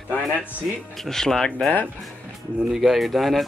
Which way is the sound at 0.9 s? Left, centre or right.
Centre.